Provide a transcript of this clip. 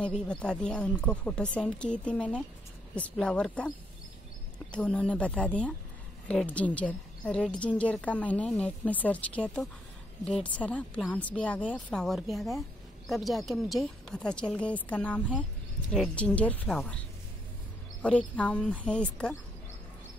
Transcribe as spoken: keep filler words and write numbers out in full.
भी बता दिया, उनको फ़ोटो सेंड की थी मैंने इस फ्लावर का, तो उन्होंने बता दिया red ginger. Red ginger का मैंने नेट में सर्च किया तो ढेर सारा प्लांट्स भी आ गया, फ्लावर भी आ गया। तब जाके मुझे पता चल गया इसका नाम है red ginger flower. और एक नाम है इसका।